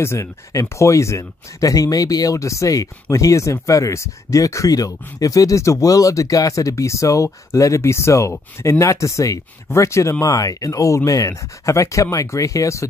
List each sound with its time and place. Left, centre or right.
0.0 s speech: left